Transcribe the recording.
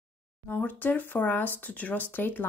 In order for us to draw straight